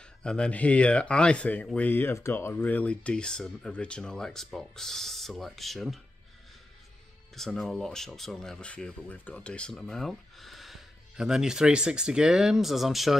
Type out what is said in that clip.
And then here, I think we have got a really decent original Xbox selection, because I know a lot of shops only have a few, but we've got a decent amount. And then your 360 games, as I'm sure